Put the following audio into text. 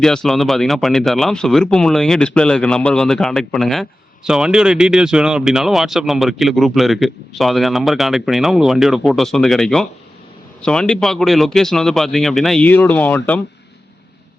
வித்தியாசத்தில் வந்து பார்த்தீங்கன்னா பண்ணி தரலாம். ஸோ விருப்பம் உள்ளவங்க டிஸ்பிளேல இருக்க நம்பருக்கு வந்து காண்டாக்ட் பண்ணுங்கள். ஸோ வண்டியோட டீட்டெயில்ஸ் வேணும் அப்படின்னாலும் வாட்ஸ்அப் நம்பர் கீழே குரூப்பில் இருக்குது. ஸோ அதுக்கு நம்பர் காண்டாக்ட் பண்ணிங்கன்னா உங்களுக்கு வண்டியோட ஃபோட்டோஸ் வந்து கிடைக்கும். ஸோ வண்டி பார்க்கக்கூடிய லொக்கேஷன் வந்து பார்த்தீங்க அப்படின்னா ஈரோடு மாவட்டம்.